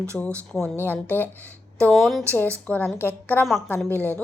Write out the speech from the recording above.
చూసుకొని అంటే త్రోన్ చేసుకోవడానికి ఎక్కడ మాకు కనిపించలేదు.